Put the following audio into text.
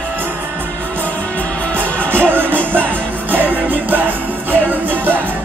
Carry me back, carry me back, carry me back.